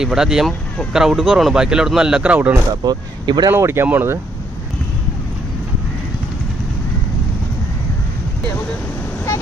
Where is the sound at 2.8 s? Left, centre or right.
Right.